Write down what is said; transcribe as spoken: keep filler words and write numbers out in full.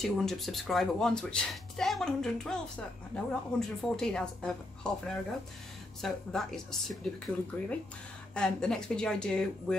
two hundred subscriber ones, which today I'm one hundred and twelve, so no, not one hundred and fourteen as of half an hour ago. So that is super duper cool and groovy. Um, the next video I do will